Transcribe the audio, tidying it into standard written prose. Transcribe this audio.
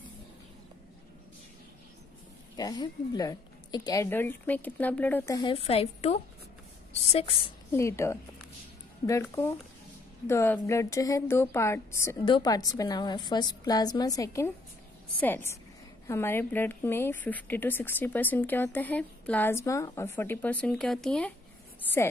क्या है? ब्लड। एक एडल्ट में कितना ब्लड होता है? 5 to 6 litre. Blood जो है दो पार्ट्स बना हुआ है, first plasma, second sales. हमारे ब्लड में 50 to 60% क्या होता है? प्लाज्मा, और 40% क्या होती है? सेल्स।